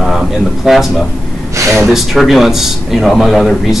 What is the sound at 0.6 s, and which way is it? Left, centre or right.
Speech, centre.